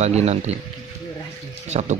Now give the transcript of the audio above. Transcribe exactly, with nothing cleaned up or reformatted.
Lagi nanti. Satu.